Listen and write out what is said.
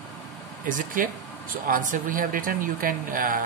Is it clear? So answer we have written. You can